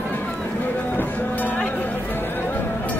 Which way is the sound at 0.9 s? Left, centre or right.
Left.